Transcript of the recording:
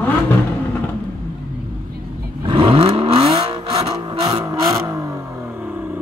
(no speech)